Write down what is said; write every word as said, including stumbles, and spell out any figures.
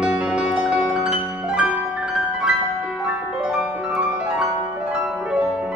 (no speech)